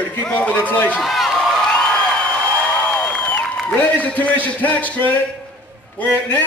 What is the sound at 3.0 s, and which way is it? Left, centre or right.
A man's voice, centre.